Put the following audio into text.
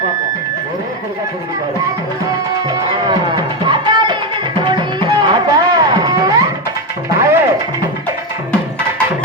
ஒரே சிரிக்கா சிரிப்பாரு. ஆத்தா தாயே.